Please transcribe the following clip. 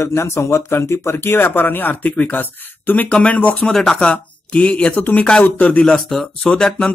तंत्रज्ञान, संवाद क्रांती, परकीय व्यापार आणि आर्थिक विकास. तुम्ही कमेंट बॉक्समध्ये टाका की याचं तुम्ही काय उत्तर दिलं असतं, सो that.